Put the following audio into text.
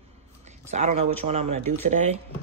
So I don't know which one I'm gonna do today.